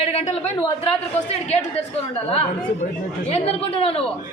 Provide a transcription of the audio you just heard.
7 గంటల పోయి నువ్వు అర్ధరాత్రికి వస్తే ఈడ గేట్లు తెరుచుకొని ఉండాలా? ఏందనుకుంటున్నావు నువ్వు?